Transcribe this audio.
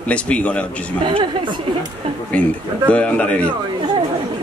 Le spigole oggi si mangiano. Quindi doveva andare via.